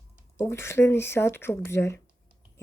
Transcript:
Ok tuşlarının hissiyatı çok güzel.